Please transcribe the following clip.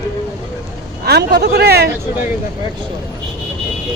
আম কত করে?